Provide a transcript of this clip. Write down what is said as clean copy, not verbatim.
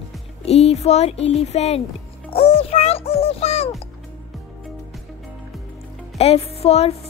E for elephant. E for elephant. F for